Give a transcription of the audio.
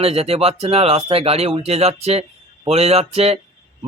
যেতে পারছে না, রাস্তায় গাড়ি উল্টে যাচ্ছে, পড়ে যাচ্ছে।